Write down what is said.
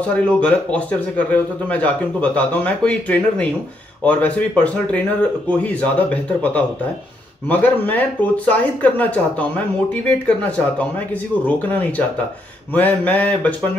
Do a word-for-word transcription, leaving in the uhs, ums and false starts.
सारे लोग गलत पॉस्चर से कर रहे होते हैं तो मैं जाके उनको बताता हूँ। मैं कोई ट्रेनर नहीं हूँ और वैसे भी पर्सनल ट्रेनर को ही ज़्यादा बेहतर पता होता है, मगर मैं प्रोत्साहित करना चाहता हूँ, मैं मोटिवेट करना चाहता हूँ, मैं किसी को रोकना नहीं चाहता। मैं मैं बचपन में।